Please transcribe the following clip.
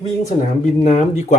วิ่งสนามบินน้ำดีกว่า